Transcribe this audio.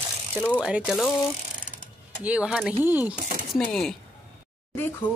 चलो, अरे चलो, ये वहाँ नहीं, इसमें देखो।